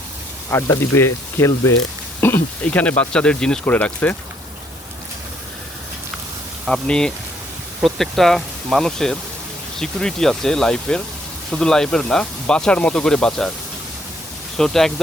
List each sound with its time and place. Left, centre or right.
0.5 s speech: left
2.2 s speech: left
6.8 s speech: centre
14.5 s speech: centre